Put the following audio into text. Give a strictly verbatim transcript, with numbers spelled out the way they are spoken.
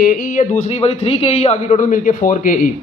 ई है, दूसरी वाली थ्री के ई आ गई, टोटल मिलके फोर के ई।